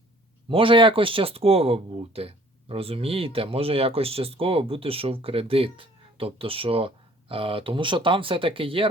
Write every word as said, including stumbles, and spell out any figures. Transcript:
Може якось частково бути. Розумієте? Може якось частково бути, що в кредит. Тобто, що. Е, тому що там все-таки є.